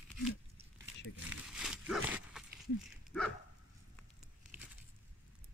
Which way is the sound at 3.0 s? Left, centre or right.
Centre.